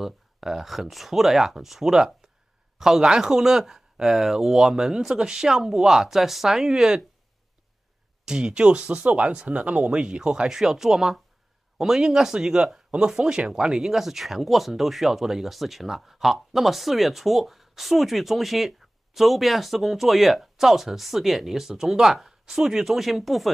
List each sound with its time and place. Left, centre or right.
0.0 s speech: centre
8.3 s speech: centre